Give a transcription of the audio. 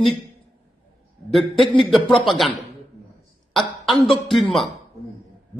Technique de propagande ak endoctrinement.